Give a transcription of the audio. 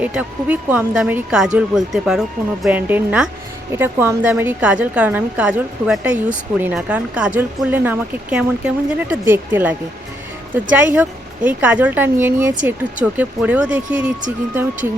এটা খুবই কম দামেরই কাজল বলতে পারো, কোনো ব্র্যান্ডের না, এটা কম দামেরই কাজল। কারণ আমি কাজল খুব একটা ইউজ করি না, কারণ কাজল পরলে না আমাকে কেমন কেমন যেন একটা দেখতে লাগে। তো যাই হোক, এই কাজলটা নিয়ে নিয়েছি, একটু চোখে পড়েও দেখিয়ে দিচ্ছি, কিন্তু আমি ঠিক।